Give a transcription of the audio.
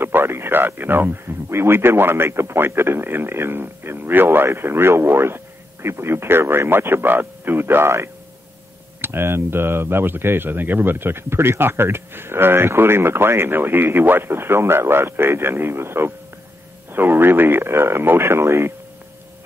A parting shot, you know. Mm-hmm. We did want to make the point that in real life, in real wars, people you care very much about do die. And that was the case. I think everybody took it pretty hard. Including MacLaine. He watched us film that last page, and he was so really emotionally